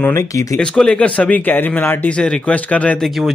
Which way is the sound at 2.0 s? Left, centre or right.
Centre.